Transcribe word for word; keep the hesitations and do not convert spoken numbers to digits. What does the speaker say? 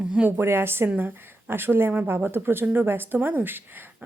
উপরে আসছেন না। আসলে আমার বাবা তো প্রচণ্ড ব্যস্ত মানুষ।